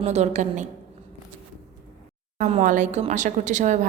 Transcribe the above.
কোনো দরকার নেই। আসসালামু আলাইকুম, আশা করছি সবাই।